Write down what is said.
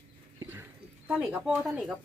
ทางนี้ก็โป้ทางนี้ก็